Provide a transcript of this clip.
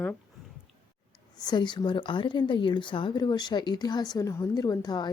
ಸರಿಸುಮಾರು 6,000ರಿಂದ 7,000 ವರ್ಷ ಇತಿಹಾಸವನ್ನು ಹೊಂದಿರುವಂತಹ.